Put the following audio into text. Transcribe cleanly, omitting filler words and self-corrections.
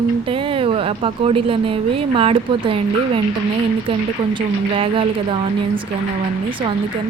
ఉంటే పకోడీలు అనేవి మాడిపోతాయండి వెంటనే, ఎందుకంటే కొంచెం వేగాలి కదా ఆనియన్స్ కానీ అవన్నీ. సో అందుకని.